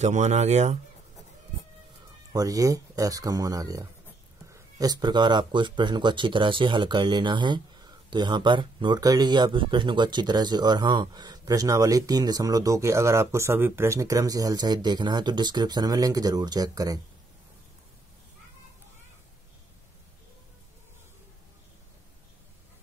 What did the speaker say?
का मान आ गया और ये s का मान आ गया। इस प्रकार आपको इस प्रश्न को अच्छी तरह से हल कर लेना है। तो यहाँ पर नोट कर लीजिए आप इस प्रश्न को अच्छी तरह से। और हाँ, प्रश्नावली 3.2 के अगर आपको सभी प्रश्न क्रम से हल सहित देखना है तो डिस्क्रिप्शन में लिंक जरूर चेक करें।